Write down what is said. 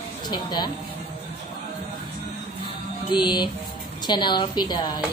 Ceda di channel Rofida.